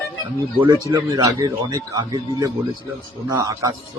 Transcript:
আমি বলেছিলাম এর আগের অনেক আগের দিনে বলেছিলাম সোনা আকাশ।